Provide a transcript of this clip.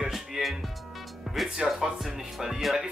Spielen willst du ja trotzdem nicht verlieren. Wir